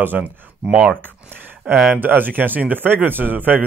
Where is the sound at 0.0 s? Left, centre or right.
Right.